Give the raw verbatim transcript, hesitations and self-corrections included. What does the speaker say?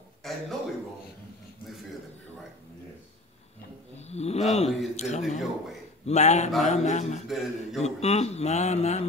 and know we're wrong, we feel that we're right. Yes. My way is better than your way. My My, my, my, my. religion is better than your religion. Mm, my, my,